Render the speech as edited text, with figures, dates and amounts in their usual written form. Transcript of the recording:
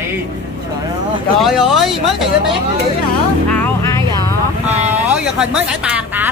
Trời ơi, mới thì bé cái gì hả? Đâu, ai vậy? Ờ, giật hình mới nãy tàn tạ.